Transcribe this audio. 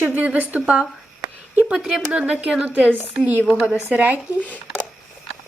Щоб він виступав. І потрібно накинути з лівого на середній.